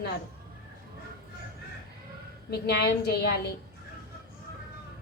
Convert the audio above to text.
మీకు న్యాయం చేయాలి.